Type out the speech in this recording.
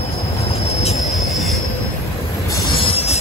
(no speech)